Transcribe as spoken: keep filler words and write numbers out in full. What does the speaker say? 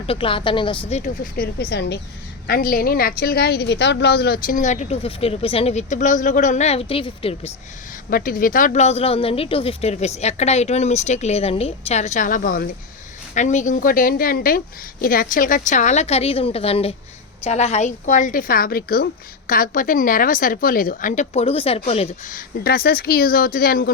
Cloth అనేది వస్తుంది. Two fifty rupees అండి. అండ్ లెనిన్ యాక్చువల్గా ఇది వితౌట్ బ్లౌజ్లో వచ్చింది కాబట్టి two fifty rupees అండి. విత్ బ్లౌజ్లో కూడా ఉన్నాయి, అవి three fifty rupees. But ఇది వితౌట్ బ్లౌజ్లో ఉందండి, two fifty rupees. ఎక్కడ ఎటువంటి మిస్టేక్ లేదండి. చాలా చాలా బాగుంది. అండ్ మీకు ఇంకోటి ఏంటి అంటే, ఇది యాక్చువల్గా చాలా ఖరీదు ఉంటుందండి. చాలా high quality fabric. కాకపోతే నెరవ సరిపోలేదు, అంటే పొడుగు సరిపోలేదు. డ్రెస్సెస్కి యూజ్ అవుతుంది అనుకుంటే.